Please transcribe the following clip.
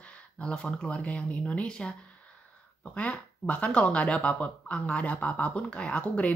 nelfon keluarga yang di Indonesia. Pokoknya bahkan kalau nggak ada apa-apa pun, kayak aku.